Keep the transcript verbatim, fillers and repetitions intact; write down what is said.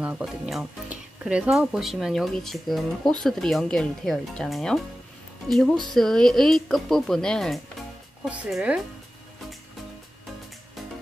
가능하거든요. 그래서 보시면 여기 지금 호스들이 연결이 되어 있잖아요. 이 호스의 끝부분을 호스를